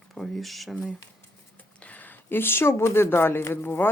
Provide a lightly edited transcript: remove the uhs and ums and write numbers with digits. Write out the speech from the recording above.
Повішений. І що буде далі відбуватися?